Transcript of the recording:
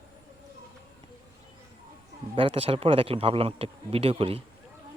বেড়াতে আসার পরে দেখলাম, ভাবলাম একটা ভিডিও করি।